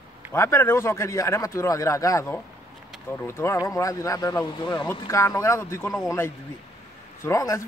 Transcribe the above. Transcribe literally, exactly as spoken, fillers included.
Wa mbere nĩ gũcokeria arĩa matwĩroragĩra ngatho, tondũ tũrona no mũrathiĩ na mbere na gũtwĩrorera, mũtikanogera, tũtikũnogwo na ithuĩ so long as.